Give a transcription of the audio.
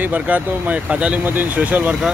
बरकातो. मैं Khwaja Alimuddin, social worker.